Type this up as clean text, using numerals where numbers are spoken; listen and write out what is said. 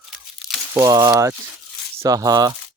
5, 6.